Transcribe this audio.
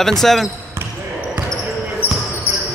7-7.